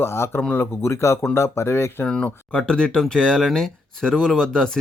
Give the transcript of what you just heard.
ఆక్రమణలకు గురికాకుండా పర్యవేక్షణను కట్టుదిట్టం చేయాలని, చెరువుల వద్ద.